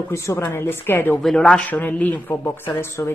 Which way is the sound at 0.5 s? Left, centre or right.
Left.